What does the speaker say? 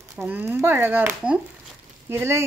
ரொம்ப அழகாக இருக்கும். இதில்.